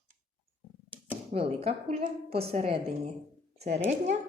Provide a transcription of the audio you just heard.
Велика кулька, посередині середня.